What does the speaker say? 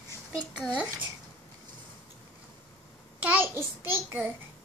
Bigger. That is bigger.